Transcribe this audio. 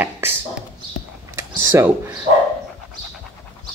x. So